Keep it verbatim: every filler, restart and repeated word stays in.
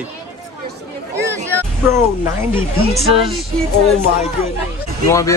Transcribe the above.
Bro, ninety pizzas? ninety pizzas. Oh my goodness. You wanna be